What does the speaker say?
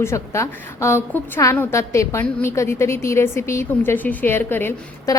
शकता. खूप छान होतात ते पण. मी कधीतरी ती रेसिपी तुमच्याशी शेअर करेल. तर.